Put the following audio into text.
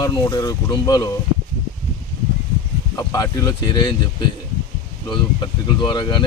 120 కుటుంబాలు ఆ పార్టీలో చేరాయని చెప్పి ఈరోజు పత్రికల ద్వారా కానీ.